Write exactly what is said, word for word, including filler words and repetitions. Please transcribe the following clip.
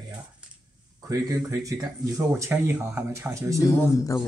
呀，葵跟葵之间，你说我签一行还能差些许不？嗯。